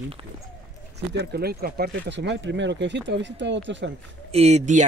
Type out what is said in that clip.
Sitio arqueológico aparte de Tazumal, primero que visitado, ¿ha visitado otros antes? De